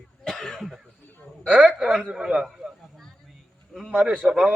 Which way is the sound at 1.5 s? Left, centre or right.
Right.